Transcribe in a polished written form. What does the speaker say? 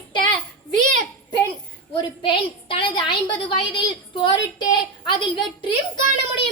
வீர பெண். ஒரு பெண் தனது 50 வயதில் போரிட்டு அதில் வெற்றியும் காண முடியும்.